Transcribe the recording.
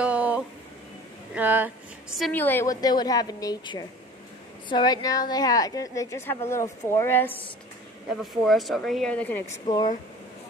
Simulate what they would have in nature. So right now they just have a little forest. They have a forest over here they can explore.